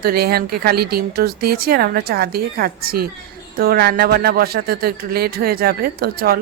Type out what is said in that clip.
তো রেহানকে খালি ডিম টোস্ট দিয়েছি আর আমরা চা দিয়ে খাচ্ছি। তো রান্না বান্না বসাতে তো একটু লেট হয়ে যাবে, তো চলো।